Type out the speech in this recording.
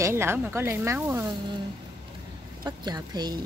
Để lỡ mà có lên máu bất chợt thì.